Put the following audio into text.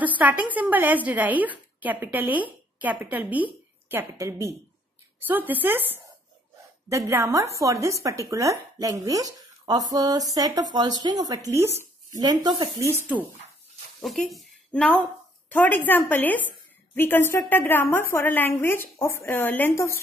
The starting symbol as derived, capital A, capital B, capital B. So this is the grammar for this particular language of a set of all string of at least length of at least 2. Okay. Now third example is we construct a grammar for a language of length of